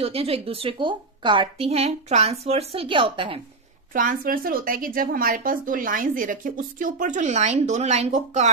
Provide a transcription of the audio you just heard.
होती हैं जो एक दूसरे को काटती हैं। ट्रांसवर्सल क्या होता है? ट्रांसवर्सल होता है कि जब हमारे पास दो लाइंस दे रखी है, उसके ऊपर जो लाइन दोनों लाइन को काट।